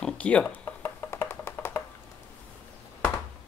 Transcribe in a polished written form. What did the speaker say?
Aqui, ó.